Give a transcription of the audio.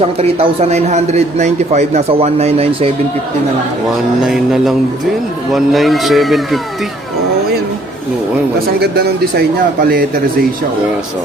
Isang 3,995, nasa 199,750 na lang. 19 na lang din. 19750. Oo, ayan. No, ay, Tapos ang ganda ng design niya, pa letter Z siya. Oh. Yes, oh.